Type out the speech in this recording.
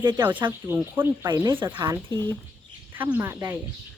เจ้าชักจูงคนไปในสถานที่ ธรรมะได้